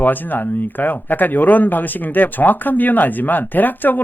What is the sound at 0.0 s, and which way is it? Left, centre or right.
Speech, left.